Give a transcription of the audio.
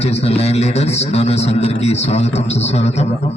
చేసిన line leaders, donors అందరికీ స్వాగతం, సుస్వాగతం.